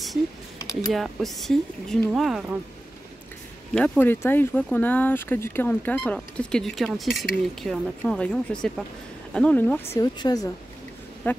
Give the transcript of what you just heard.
Ici, il y a aussi du noir. Là, pour les tailles, je vois qu'on a jusqu'à du 44. Alors, peut-être qu'il y a du 46, mais qu'on n'a plus en rayon, je sais pas. Ah non, le noir, c'est autre chose.